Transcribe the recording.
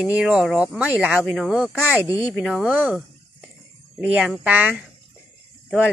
นี่รอรอบไม่ลาวพี่น้องเออ ขายดีพี่น้องเออ เลี้ยงตา ตัว